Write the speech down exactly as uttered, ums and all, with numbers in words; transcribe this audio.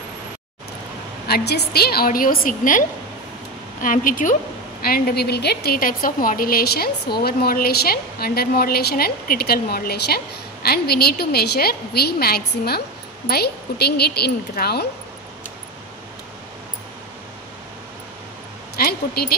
Adjust the audio signal amplitude and we will get three types of modulations: over modulation, under modulation and critical modulation. And we need to measure V maximum by putting it in ground and put it in.